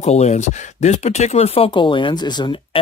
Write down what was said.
Lens. This particular focal lens is an